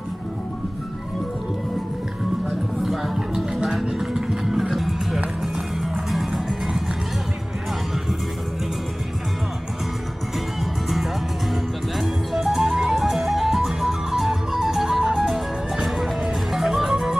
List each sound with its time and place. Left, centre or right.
2.8 s music: centre
10.6 s music: centre